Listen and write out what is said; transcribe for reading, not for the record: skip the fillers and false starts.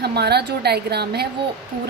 हमारा जो डायग्राम है वो पूरा।